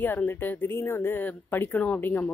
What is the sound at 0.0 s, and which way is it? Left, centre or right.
A woman's voice, left.